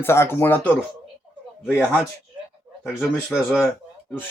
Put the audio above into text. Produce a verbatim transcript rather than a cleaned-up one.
Akumulatorów wyjechać. Także myślę, że już.